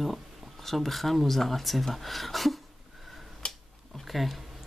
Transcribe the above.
לא, עכשיו בכלל מוזר הצבע. אוקיי.